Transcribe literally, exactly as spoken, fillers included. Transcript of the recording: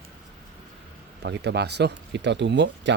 Lepas kita basuh, kita tumbuk.